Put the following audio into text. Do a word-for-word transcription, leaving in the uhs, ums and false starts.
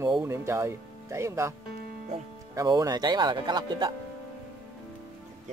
Mù niệm trời, cháy không ta? Cái bộ này cháy mà là cái cá lóc chín đó.